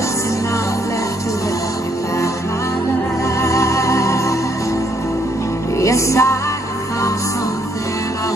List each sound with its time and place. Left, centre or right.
3.3 s music: left
5.8 s music: left